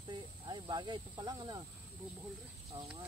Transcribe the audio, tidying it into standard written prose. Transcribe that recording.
Ay, bagay, ito pa lang ano. Bubuhol rin. Oo nga.